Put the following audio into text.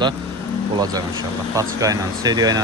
Olacaq inşallah. Paçka ilə, seriya ilə.